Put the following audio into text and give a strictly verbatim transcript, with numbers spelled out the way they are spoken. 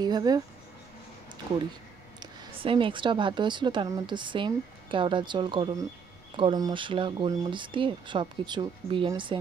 এইভাবে করি। Same extra ভাত হয়েছিলো, তার মধ্যে সেম কেওড়ার জল, গরম গরম মশলা, গোলমরিচ দিয়ে সব কিছু বিরিয়ানি সেম।